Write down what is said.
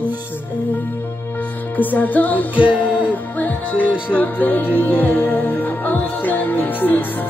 Stay. 'Cause I don't care when I'm with my baby, yeah. All the bad things.